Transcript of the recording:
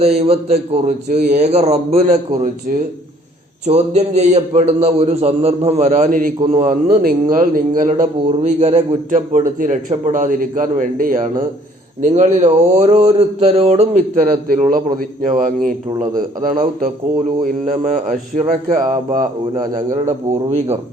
ദൈവത്തെക്കുറിച്ച്, ഏക റബ്ബിനെക്കുറിച്ച് ചോദ്യം ചെയ്യപ്പെടുന്ന ഒരു സന്ദർഭം വരാനിരിക്കുന്നു. അന്ന് നിങ്ങൾ നിങ്ങളുടെ പൂർവികരെ കുറ്റപ്പെടുത്തി രക്ഷപ്പെടാതിരിക്കാൻ വേണ്ടിയാണ് നിങ്ങളിൽ ഓരോരുത്തരോടും ഇത്തരത്തിലുള്ള പ്രതിജ്ഞ വാങ്ങിയിട്ടുള്ളത്. അതാണ് ഔ തഖൂലു ഇന്നമ അശ്റക ആബാഉന, ഞങ്ങളുടെ പൂർവികർ.